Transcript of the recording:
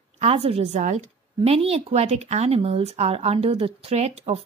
As a result, many aquatic animals are under the threat of